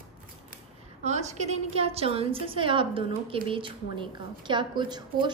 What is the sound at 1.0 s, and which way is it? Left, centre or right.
A woman's voice, right.